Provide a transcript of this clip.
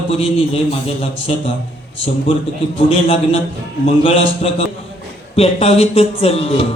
पर्यंत इलय माझ्या लक्षात 100% पुढे लग्नात मंगळाष्टक पेटावीतच चालले.